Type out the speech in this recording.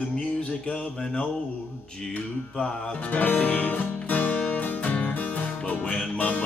The music of an old jukebox. Back to E. But when my